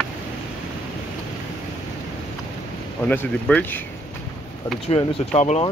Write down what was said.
And this is the bridge that the train used to travel on.